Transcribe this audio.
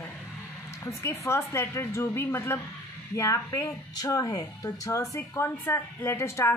उसके first letter जो भी, मतलब यहाँ पे छ है तो छ से कौन सा लेटर स्टार्ट।